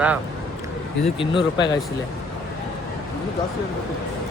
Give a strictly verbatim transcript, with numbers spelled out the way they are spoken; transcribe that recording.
ಇದಕ್ಕೆ ಇನ್ನೂರು ರೂಪಾಯಿ ಗಾಯ್ಸ್ ಇಲ್ಲಿ. ಇನ್ನೂ ಜಾಸ್ತಿ ಅನ್ಬೇಕು.